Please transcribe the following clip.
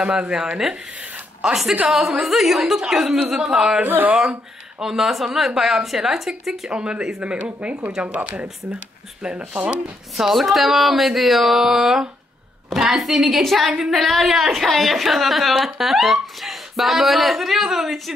Demez yani. Açtık ağzımızı, yumduk gözümüzü, pardon. Ondan sonra bayağı bir şeyler çektik. Onları da izlemeyi unutmayın. Koyacağım zaten hepsini üstlerine falan. Sağlık devam ediyor. Ben seni geçen gün neler yerken yakaladım. Ben böyle dolduruyordun içine.